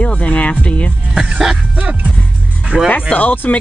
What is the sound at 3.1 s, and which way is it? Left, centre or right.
Speech, left.